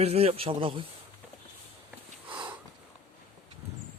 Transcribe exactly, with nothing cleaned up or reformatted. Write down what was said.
Merdiven yapmış amına koyayım.